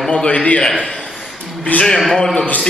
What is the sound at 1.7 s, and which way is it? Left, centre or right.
Speech, left.